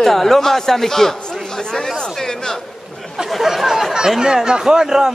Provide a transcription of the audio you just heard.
לא מה אתה מכיר. זה עץ תאנה. נכון רם.